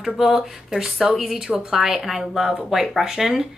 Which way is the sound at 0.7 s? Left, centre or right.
Centre.